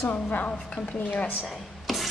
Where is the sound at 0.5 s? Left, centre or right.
Centre.